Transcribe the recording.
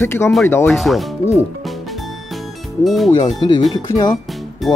새끼가 한 마리 나와 있어요. 오, 야, 근데 왜 이렇게 크냐? 와.